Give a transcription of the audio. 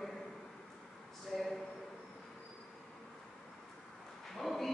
Stay. Moby.